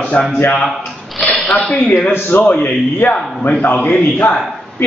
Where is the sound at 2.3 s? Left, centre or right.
Left.